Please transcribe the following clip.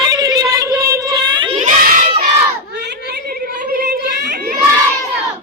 ज्योतिबा फुलेंच्या. महात्मा ज्योतिबा फुलेंच्या.